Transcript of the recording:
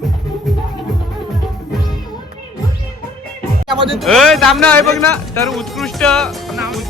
ए, थांब ना, हे बघ ना, तर उत्कृष्ट.